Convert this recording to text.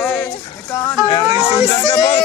Er ist unser Geburtstag.